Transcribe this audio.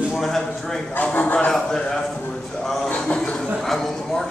You want to have a drink? I'll be right out there afterwards. I'm on the market.